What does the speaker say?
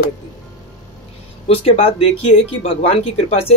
रख दीजिए। उसके बाद देखिए कि भगवान की कृपा से।